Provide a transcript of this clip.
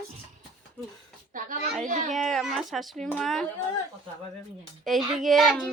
আর এইদিকে আমার শাশুড়ি মা, এইদিকে।